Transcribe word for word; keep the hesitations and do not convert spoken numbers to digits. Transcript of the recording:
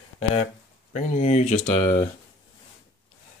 Uh, bringing you just a